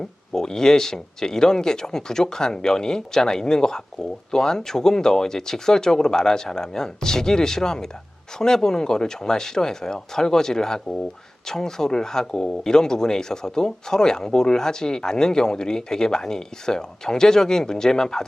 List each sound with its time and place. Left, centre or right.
0.3 s speech: centre